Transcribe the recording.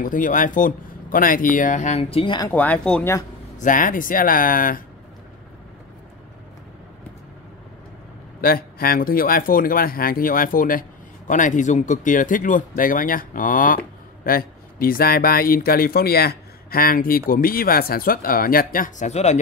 Của thương hiệu iPhone. Con này thì hàng chính hãng của iPhone nhá. Giá thì sẽ là đây, hàng của thương hiệu iPhone này các bạn, hàng thương hiệu iPhone đây. Con này thì dùng cực kỳ là thích luôn. Đây các bác nhá. Đó. Đây, Design by in California. Hàng thì của Mỹ và sản xuất ở Nhật nhá, sản xuất ở Nhật.